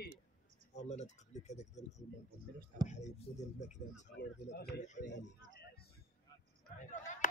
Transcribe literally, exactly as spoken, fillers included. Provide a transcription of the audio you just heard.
والله لا تقبلك هذاك ديال الألمان بحال يبو ديال الماكلة.